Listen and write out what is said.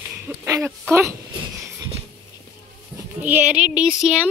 रखो, ये रही DCM।